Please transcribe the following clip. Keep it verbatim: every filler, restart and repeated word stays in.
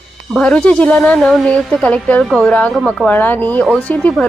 ભરૂચ જિલ્લાના નવનિયુક્ત કલેક્ટર ગૌરાંગ મકવાણાની ઓચિંતી.